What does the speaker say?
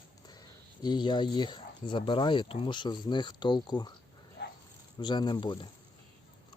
І я їх забираю, тому що з них толку вже не буде.